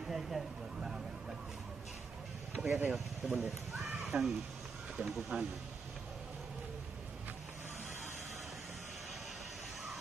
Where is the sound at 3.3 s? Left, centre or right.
Centre.